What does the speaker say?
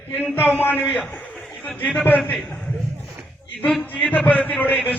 ಎಂತ ಮಾನವೀಯ! ಇದು ಜೀತ ಪದ್ಧತಿ, ಇದು ಜೀತ ಪದ್ಧತಿ ನೋಡಿ ಇದು.